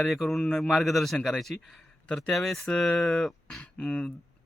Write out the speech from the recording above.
करून मार्गदर्शन करायची. तर त्यावेळेस.